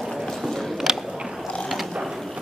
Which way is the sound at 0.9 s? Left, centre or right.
Centre.